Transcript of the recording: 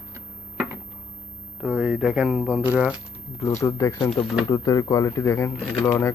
তো এই দেখেন বন্ধুরা, ব্লুটুথ দেখছেন তো, ব্লুটুথের কোয়ালিটি দেখেন, এগুলো অনেক।